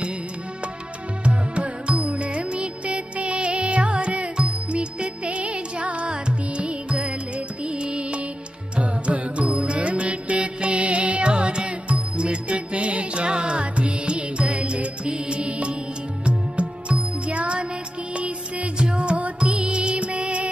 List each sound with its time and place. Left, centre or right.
1.2 s music: right
6.0 s music: right
17.3 s music: right
19.4 s music: right